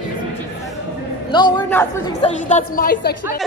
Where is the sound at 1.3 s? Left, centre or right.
Centre.